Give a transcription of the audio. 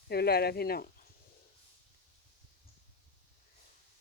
เรียบร้อยแล้วพี่น้อง